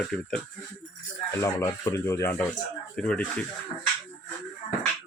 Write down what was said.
பயிற்றுவித்தல். எல்லாம் வல்ல அருட்பெருஞ்சோதி ஆண்டவர் திருவடிக்கு.